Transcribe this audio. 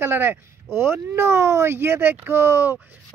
Colour है। Oh no, ये देखो।